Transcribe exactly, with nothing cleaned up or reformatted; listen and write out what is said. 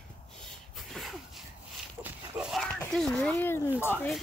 This video has been saved.